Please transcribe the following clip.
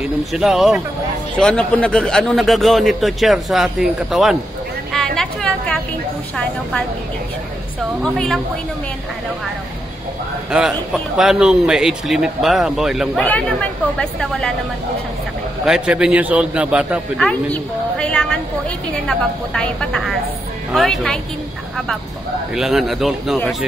Inom sila, oh. So ano nagagawa nito, Chair, sa ating katawan? Natural caffeine po siya, no palpitation. So, okay lang po inumin araw-araw. Paano may age limit ba? Ba, ilang ba? Wala naman po, basta wala naman po siyang sakit. Kahit 7 years old na bata, pwede Ay, hindi uminom. po. Kailangan po 18 and above po tayo pataas. Or 19 above po. Kailangan adult, no? Yes. Kasi